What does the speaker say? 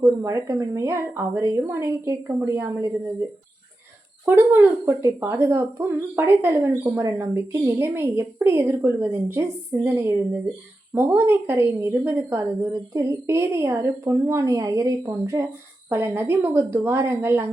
கூறும் வழக்கமின்மையால் அவரையும் அணுகி கேட்க முடியாமல் இருந்தது. கொடுங்கோளூர் கோட்டை பாதுகாப்பும் படைத்தலைவன் குமரன் நம்பிக்கை நிலைமை எப்படி எதிர்கொள்வதென்று சிந்தனை எழுந்தது. மகோதை கரையின் 20 காத தூரத்தில் பேரியாறு, பொன்வானை, அயரை போன்ற பல நதிமுக துவாரங்கள்.